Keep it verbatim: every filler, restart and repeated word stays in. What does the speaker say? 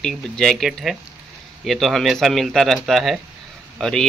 Jacket है, ये तो हमेशा मिलता रहता है। और ये।